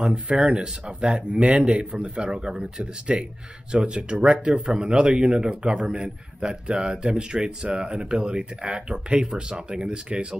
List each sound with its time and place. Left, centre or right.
0.0 s a man's voice: right